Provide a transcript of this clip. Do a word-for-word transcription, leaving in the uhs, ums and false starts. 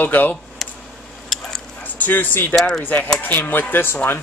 Logo. Two C batteries that had came with this one.